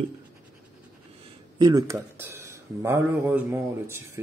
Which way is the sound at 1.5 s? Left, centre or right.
Centre.